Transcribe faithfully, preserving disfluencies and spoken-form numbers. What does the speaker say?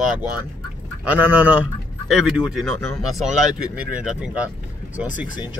Wagwan. Ah, no, no, no. Heavy duty, no, no. My son lightweight mid-range, I think uh, some six inch.